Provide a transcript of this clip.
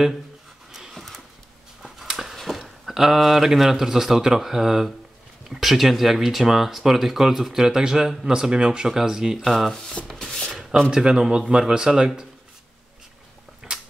A regenerator został trochę przycięty, jak widzicie, ma sporo tych kolców, które także na sobie miał przy okazji, a Antivenom od Marvel Select.